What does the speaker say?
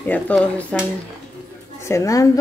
Ya todos están cenando.